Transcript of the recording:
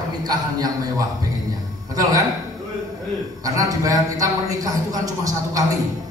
Pernikahan yang mewah pengennya, betul kan? Karena di bayangan kita menikah itu kan cuma satu kali.